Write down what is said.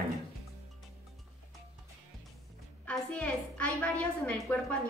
Así es, hay varios en el cuerpo.